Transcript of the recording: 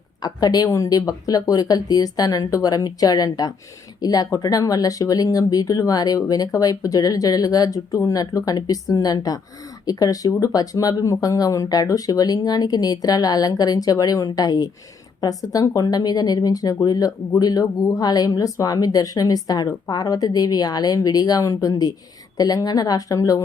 అక్కడే ఉండి భక్తుల కోరికలు తీరుస్తానంటూ వరమిచ్చాడంట. ఇలా కొట్టడం వల్ల శివలింగం బీటులు వారి వెనుక వైపు జడలు జడలుగా జుట్టు ఉన్నట్లు కనిపిస్తుందంట. ఇక్కడ శివుడు పశ్చిమాభిముఖంగా ఉంటాడు. శివలింగానికి నేత్రాలు అలంకరించబడి ఉంటాయి. ప్రస్తుతం కొండ మీద నిర్మించిన గుడిలో గుహాలయంలో స్వామి దర్శనమిస్తాడు. పార్వతీదేవి ఆలయం విడిగా ఉంటుంది. తెలంగాణ రాష్ట్రంలో.